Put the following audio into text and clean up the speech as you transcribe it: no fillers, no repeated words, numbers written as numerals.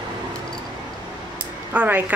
Alright.